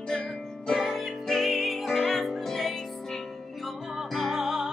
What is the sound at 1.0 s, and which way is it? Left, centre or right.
Music, centre.